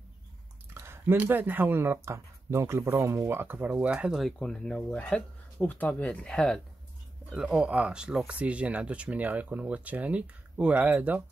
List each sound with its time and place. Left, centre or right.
0.7 s a sound: right
1.1 s speech: right
4.4 s speech: centre
5.6 s speech: left; by 6.6 s centre
7.4 s speech: centre